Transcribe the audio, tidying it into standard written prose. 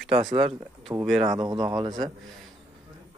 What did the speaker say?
Kutasizlar, tug'ib beradi, xudo xohlasa.